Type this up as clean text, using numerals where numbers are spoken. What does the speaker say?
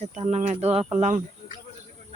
তার নামে দোয়া করলাম।